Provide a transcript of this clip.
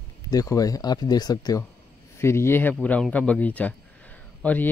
देखो भाई आप ही देख सकते हो। फिर ये है पूरा उनका बगीचा और ये।